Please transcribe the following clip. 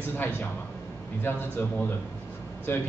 字太小嘛，你这样是折磨人，所以。